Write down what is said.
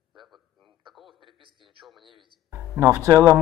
Да, вот такого в переписке ничего мы не видим. Но в целом.